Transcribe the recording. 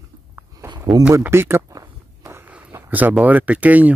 Un buen pickup. El Salvador es pequeño.